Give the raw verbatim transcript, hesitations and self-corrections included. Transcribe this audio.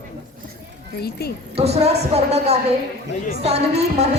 दुसरा स्पर्धक आहे सानवी महेश.